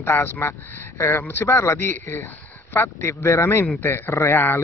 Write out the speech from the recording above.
Fantasma, si parla di fatti veramente reali.